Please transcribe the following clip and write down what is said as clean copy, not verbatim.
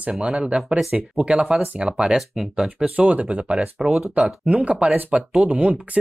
semana ela deve aparecer. Porque ela faz assim, ela aparece para um tanto de pessoas, depois aparece para outro tanto. Nunca aparece para todo mundo, porque se